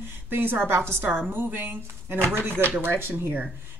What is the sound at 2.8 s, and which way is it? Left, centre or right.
Speech, right.